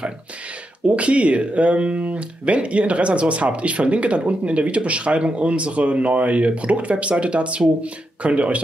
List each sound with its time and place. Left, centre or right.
0.8 s speech: right